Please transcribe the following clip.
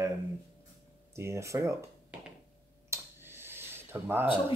Dealing a 3 up. Tagmata.